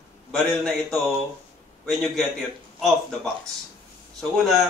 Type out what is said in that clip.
baril na ito when you get it off the box. So una,